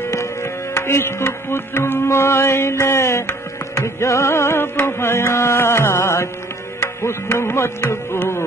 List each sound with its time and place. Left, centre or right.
0.0 s music: left
7.3 s music: left